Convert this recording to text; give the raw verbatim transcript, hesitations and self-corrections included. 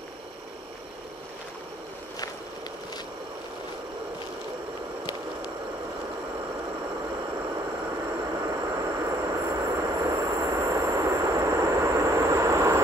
(no speech)